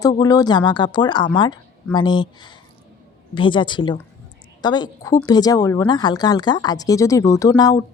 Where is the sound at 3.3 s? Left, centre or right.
Centre.